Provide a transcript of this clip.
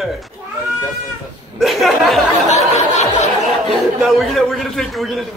No, you definitely touched me. No, we're gonna.